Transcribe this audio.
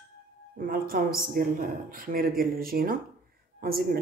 معلقه ونص ديال الخميره ديال العجينة، غنزيد.